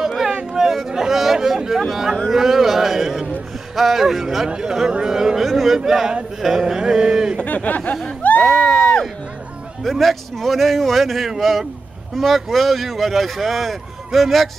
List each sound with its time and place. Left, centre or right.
0.5 s a sound: centre
1.7 s speech: centre
4.5 s speech: centre
7.4 s speech: left
8.4 s speech: centre